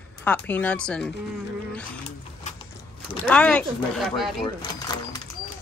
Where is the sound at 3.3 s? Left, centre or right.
Centre.